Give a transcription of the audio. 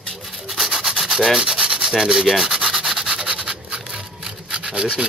Then sand it again. Now this can